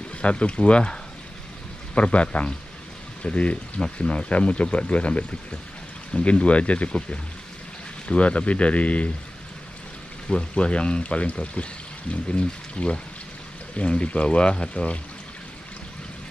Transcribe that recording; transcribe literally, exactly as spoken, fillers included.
Satu buah per batang. Jadi maksimal saya mau coba dua sampai tiga. Mungkin dua aja cukup ya. Dua tapi dari buah-buah yang paling bagus. Mungkin buah yang di bawah atau.